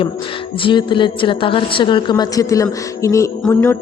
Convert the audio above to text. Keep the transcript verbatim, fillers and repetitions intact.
ജീവിതത്തിലെ ചില തകർച്ചകൾക്ക് മധ്യത്തിലും ഇനി മുന്നോട്ട്.